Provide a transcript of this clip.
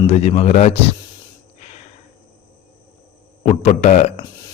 மகராஜ் உட்பட்ட.